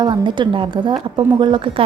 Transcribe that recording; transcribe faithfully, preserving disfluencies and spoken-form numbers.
വന്നിട്ടുണ്ടായിരുന്നത്. അപ്പോൾ മുകളിലൊക്കെ.